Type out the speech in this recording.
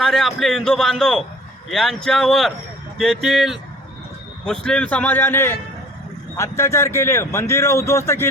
आपले हिंदू बांधव यांच्यावर तेथील मुस्लिम समाजाने अत्याचार केले, मंदिरं उद्ध्वस्त केली.